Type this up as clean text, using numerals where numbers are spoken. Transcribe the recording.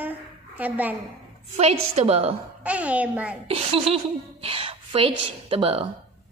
Heban. Vegetable. Heban. Vegetable.